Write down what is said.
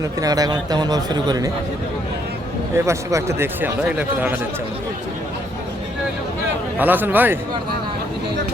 কেনাকাটা এখন তেমনভাবে শুরু করিনি। এই পাশে কয়েকটা দেখছি আমরা, এগুলো একটু ধারণা দিচ্ছি আমরা। ভালো আছেন ভাই?